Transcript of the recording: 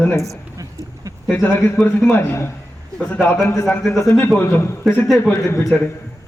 नाही, त्याच्यासारखीच परिस्थिती माझी. जसं दादांचे सांगते तसं मी बोलतो, तसे ते बोलते बिचारे.